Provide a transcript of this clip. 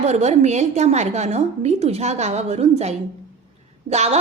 बरोबर मिळेल त्या मार्गानं मी तुझ्या गावावरून जाईन. गावा.